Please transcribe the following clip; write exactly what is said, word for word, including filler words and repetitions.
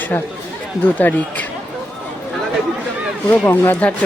দু তারিখ পুরো গঙ্গাধার।